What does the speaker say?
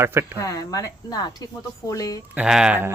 Perfect হয়। হ্যাঁ, মানে না ঠিক মতো ফোলে। হ্যাঁ।